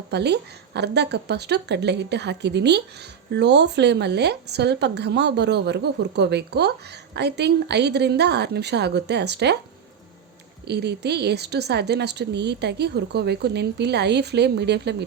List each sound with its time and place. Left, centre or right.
0.1 s a woman's voice: right
10.7 s a woman's voice: right